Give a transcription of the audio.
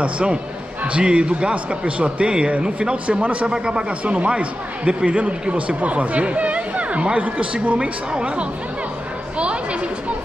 Do gasto que a pessoa tem, no final de semana você vai acabar gastando mais, dependendo do que você for fazer, mais do que o seguro mensal, né? Com certeza. Hoje a gente